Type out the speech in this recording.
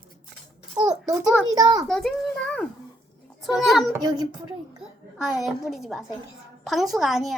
넣어줍니다. 넣어줍니다. 손에 여기 뿌릴까? 아, 예, 뿌리지 마세요. 방수가 아니에요.